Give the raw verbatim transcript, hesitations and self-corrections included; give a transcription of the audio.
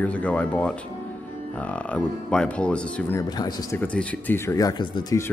Years ago, I bought, uh, I would buy a polo as a souvenir, but I just stick with t-shirt. Yeah, because the t-shirt.